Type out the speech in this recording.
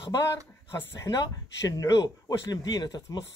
اخبار خاص حنا شنعوه. واش المدينة تتمص؟